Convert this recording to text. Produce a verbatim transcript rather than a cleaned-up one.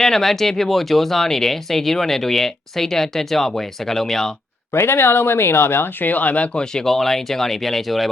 နံပါတ်တစ်ဖြစ်ဖို့ကြိုးစားနေတဲ့စိတ်ကြီးရိုနယ်ဒိုရဲ့စိတ်ဓာတ်တက်ကြွဖွယ်စကားလုံးများ။ပရိသတ်များအားလုံးပဲမင်္ဂလာပါ။ရွှေရုပ်အိုင်မတ်ခွန်ရှိကုန်းအွန်လိုင်းအကျင့်ကနေပြန်လည်ကြိုလိုက်။